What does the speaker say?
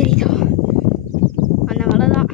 தெரியுதா? அந்த மலை தான்.